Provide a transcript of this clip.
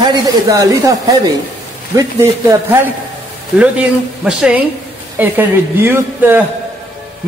Pallet is a little heavy. With this pallet loading machine, it can reduce the